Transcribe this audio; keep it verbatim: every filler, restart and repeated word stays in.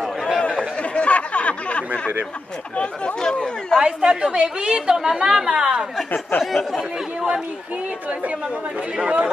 Sí me enteré. Ahí está tu bebito, mamá. ¿Qué le llevo a mi hijito? Decía mamá, ¿qué le llevo?